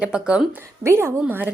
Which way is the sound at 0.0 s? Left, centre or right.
Centre.